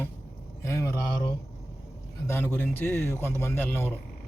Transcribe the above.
ఏం రారు. దాని గురించి కొంతమంది వెళ్ళనివ్వరు.